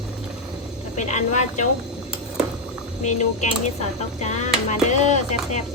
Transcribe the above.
ก็เป็นอันว่าจบ เมนูแกงเห็ดสอตอกจ้า มาเด้อ แซ่บๆ